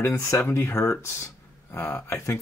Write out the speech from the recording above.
170 hertz. I think